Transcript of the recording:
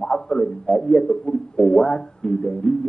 المحصلة النهائية تكون قوات سودانية.